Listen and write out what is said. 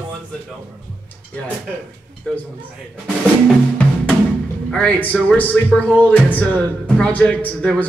Ones that don't run away. Yeah, those ones. All right, so we're Sleeperhold. It's a project that was